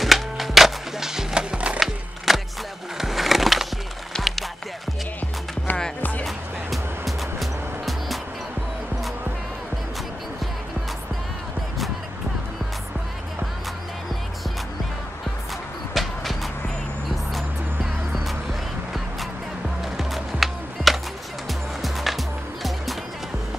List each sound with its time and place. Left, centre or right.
0.0 s wood: centre
1.8 s wood: centre
3.0 s a sound: centre
4.1 s music: centre
6.2 s music: centre
15.9 s music: centre
19.8 s music: centre